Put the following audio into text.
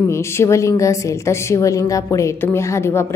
तुम्ही शिवलिंग असेल तर शिवलिंगापुढे तुम्ही हा दिवा.